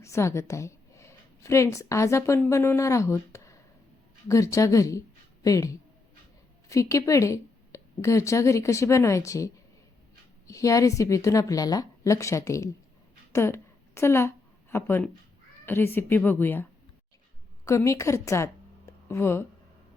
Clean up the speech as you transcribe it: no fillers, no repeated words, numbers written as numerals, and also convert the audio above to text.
स्वागत आहे. फ्रेंड्स, आज आपण बनवणार आहोत घरच्या घरी पेढे. फिके पेढे घरच्या घरी कसे बनवायचे या रेसिपीतून आपल्याला लक्षात येईल. तर चला आपण रेसिपी बघूया. कमी खर्चात व